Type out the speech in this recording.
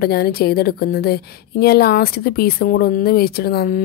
ഞാൻ ചെയ്തെടുക്കുന്നത്. ഇനി ആ ലാസ്റ്റത്തെ പീസും കൂടെ ഒന്ന് വെച്ചിട്ട്.